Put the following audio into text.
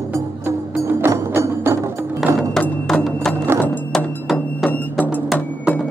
(no speech)